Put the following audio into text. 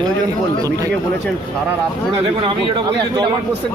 প্রয়োজন পড়লে মিটিংয়ে বলেছেন সারা রাত। দেখুন, আমি যেটা বলছি, দল।